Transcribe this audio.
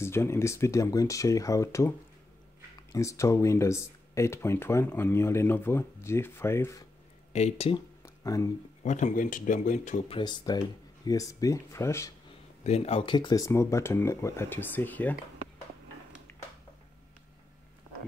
Is John. In this video I'm going to show you how to install Windows 8.1 on your Lenovo G580. And what I'm going to do, I'm going to press the USB flash, then I'll click the small button that you see here.